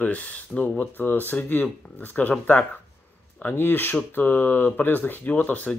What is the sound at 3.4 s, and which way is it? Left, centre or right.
Speech, left.